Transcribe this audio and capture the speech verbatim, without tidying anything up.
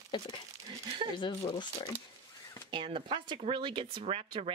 It's okay. There's his little story. And the plastic really gets wrapped around.